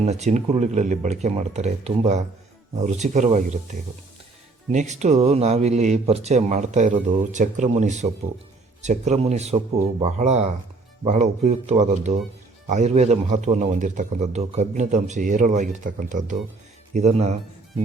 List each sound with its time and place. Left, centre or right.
0.0 s a man's voice: right